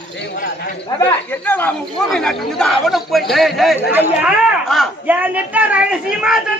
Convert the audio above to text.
என்னடா அவன் பூமி நாட்டு அவனை போய் டேய் டேய் ஐயா, என்கிட்ட ரகசியமா.